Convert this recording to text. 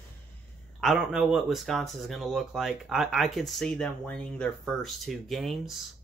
I don't know what Wisconsin is going to look like. I could see them winning their first two games.